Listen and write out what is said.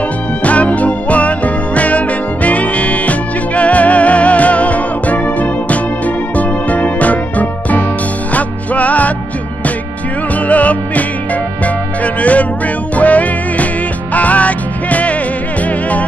I'm the one who really needs you, girl. I've tried to make you love me in every way I can.